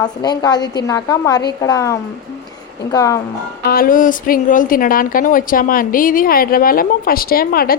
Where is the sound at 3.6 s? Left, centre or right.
Left.